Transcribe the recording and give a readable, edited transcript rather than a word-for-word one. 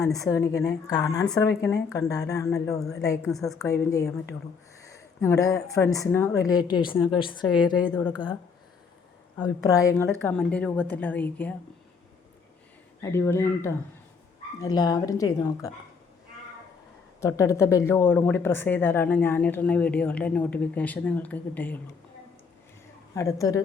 മനസ്സ് കാണിക്കണേ, കാണാൻ ശ്രമിക്കണേ. കണ്ടാലാണല്ലോ ലൈക്കും സബ്സ്ക്രൈബും ചെയ്യാൻ പറ്റുള്ളൂ. നിങ്ങളുടെ ഫ്രണ്ട്സിനോ റിലേറ്റീവ്സിനൊക്കെ ഷെയർ ചെയ്ത് കൊടുക്കുക. അഭിപ്രായങ്ങൾ കമൻറ്റ് രൂപത്തിൽ അറിയിക്കുക. അടിപൊളിയാണ് കേട്ടോ, എല്ലാവരും ചെയ്ത് നോക്കുക. തൊട്ടടുത്ത ബെല്ല് ഓളും കൂടി പ്രസ് ചെയ്താലാണ് ഞാനിടുന്ന വീഡിയോകളുടെ നോട്ടിഫിക്കേഷൻ നിങ്ങൾക്ക് കിട്ടുകയുള്ളൂ. അടുത്തൊരു.